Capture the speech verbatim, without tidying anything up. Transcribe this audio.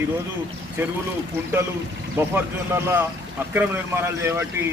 ఈరోజు చెరువులు, కుంటలు, బఫర్ జోన్లలో అక్రమ నిర్మాణాలు చేయబట్టి.